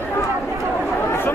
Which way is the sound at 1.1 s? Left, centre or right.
Left.